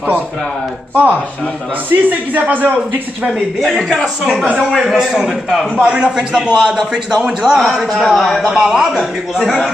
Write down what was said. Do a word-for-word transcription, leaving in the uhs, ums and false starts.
Top. Pra Ó, se você quiser fazer um dia que você tiver meio bêbado, aquela sonda? Fazer um evento, sonda que tava? Um barulho na frente da boada, na frente da onde lá? Na frente da, da balada, você arranca.